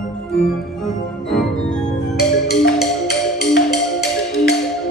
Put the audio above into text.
(no speech)